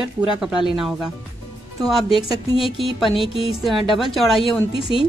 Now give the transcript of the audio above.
पूरा कपड़ा लेना होगा। तो आप देख सकती हैं कि पने की डबल चौड़ाई है 29 इंच।